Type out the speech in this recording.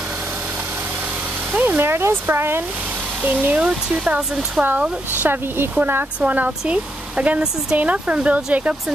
Okay, and there it is, Brian, a new 2012 Chevy Equinox 1LT. Again, this is Dana from Bill Jacobs.